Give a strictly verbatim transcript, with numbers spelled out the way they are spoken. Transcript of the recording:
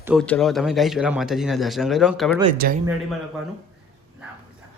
તો ચલો, તમે ગાઈસ પહેલાં માતાજીના દર્શન કરી લો. કમેન્ટમાં જય મેલડીમાં લખવાનું ના ભૂલતા.